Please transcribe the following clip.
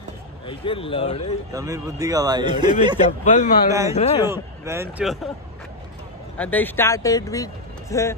ऐसे लौड़े। समीर बुद्धि का भाई। लौड़े में चप्पल मार। बेंचो बेंचो। And they started with.